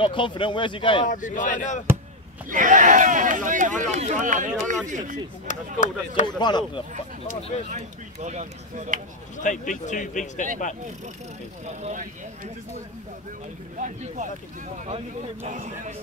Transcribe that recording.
Not confident, where's he going? Just run up to the fucking. Just take two big steps back.